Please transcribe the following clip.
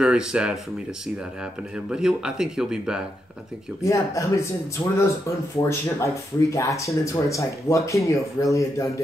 Very sad for me to see that happen to him, but I think he'll be back. I think he'll be back. I mean, it's one of those unfortunate, like, freak accidents where it's like, what can you have really have done?